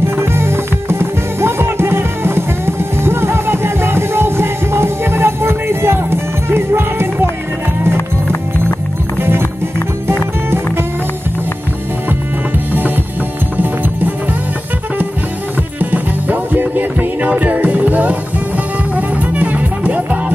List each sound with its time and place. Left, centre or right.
0.0 s music: right
9.2 s music: right
12.7 s music: right
15.8 s music: right